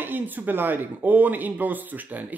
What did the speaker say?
Ihn zu beleidigen, ohne ihn bloßzustellen.